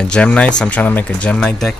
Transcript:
Gem Knights. I'm trying to make a Gem Knight deck.